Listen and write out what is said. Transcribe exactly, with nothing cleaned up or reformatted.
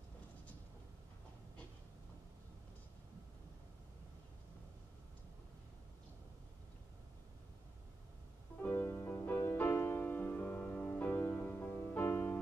(no speech)